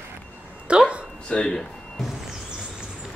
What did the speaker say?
Toch? Zeker.